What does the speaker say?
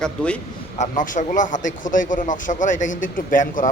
2। আর নকশাগুলো হাতে খোদাই করে নকশা করা, এটা কিন্তু একটু ব্যান করা।